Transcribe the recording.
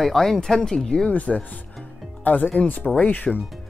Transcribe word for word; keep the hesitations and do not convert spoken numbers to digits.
I intend to use this as an inspiration.